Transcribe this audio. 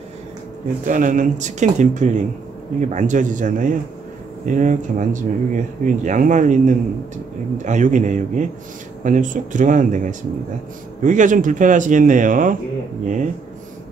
그리고 또 하나는 skin dimpling. 이게 만져지잖아요. 이렇게 만지면 여기 이제 양말 있는, 아, 여기네, 여기 완전 쑥 들어가는 데가 있습니다. 여기가 좀 불편하시겠네요. 예.